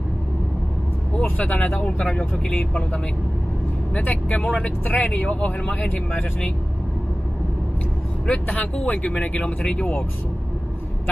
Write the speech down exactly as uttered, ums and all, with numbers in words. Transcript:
Useita näitä ultrajuoksukilpailuita, niin ne tekee mulle nyt treeniohjelma ensimmäisessä, niin nyt tähän kuudenkymmenen kilometrin juoksuun.